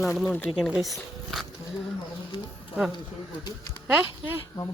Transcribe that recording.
നടന്നുകൊണ്ടിരിക്കുകയാണ് ഗൈസ്. ആ. ഏ.